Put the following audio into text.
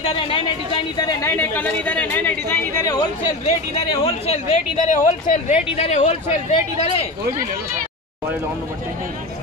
इधर है, नए नए डिजाइन इधर है, नए नए कलर इधर है, नए नए डिजाइन इधर है, होलसेल रेट इधर है, होलसेल रेट इधर है, होलसेल रेट इधर है, होलसेल रेट इधर है। कोई भी ले लो। वाले लॉन दुपट्टे हैं।